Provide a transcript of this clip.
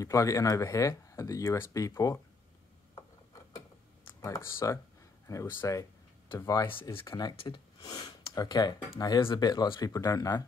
You plug it in over here at the USB port, like so, and it will say device is connected. Okay, now here's the bit lots of people don't know.